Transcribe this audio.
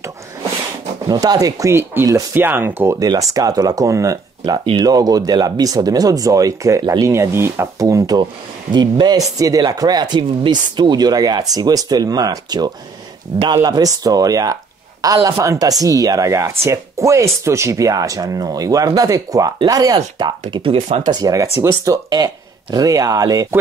Notate qui il fianco della scatola con il logo della Beast of the Mesozoic, la linea di appunto di bestie della Creative Beast Studio, ragazzi, questo è il marchio, dalla preistoria alla fantasia, ragazzi, e questo ci piace a noi. Guardate qua, la realtà, perché più che fantasia, ragazzi, questo è reale.